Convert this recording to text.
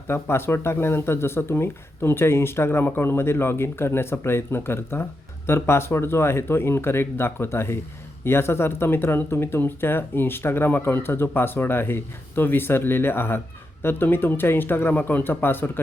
Password टाकल्यानंतर जसं तुम्ही तुमच्या इंस्टाग्राम अकाउंटमध्ये लॉग इन करण्याचा प्रयत्न करता, तर पासवर्ड जो आहे तो इनकरेक्ट दाखवत आहे. याचाच अर्थ मित्रांनो, तुम्ही तुमच्या इंस्टाग्राम अकाउंटचा जो पासवर्ड आहे तो विसरलेले आहात. तर तुम्ही तुमच्या इंस्टाग्राम अकाउंटचा पासवर्ड